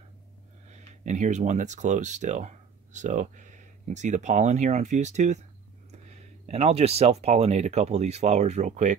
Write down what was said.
And here's one that's closed still. So you can see the pollen here on Fusetooth. And I'll just self-pollinate a couple of these flowers real quick.